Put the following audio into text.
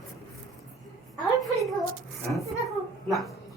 আবার পরে দেবো। হ্যাঁ? না।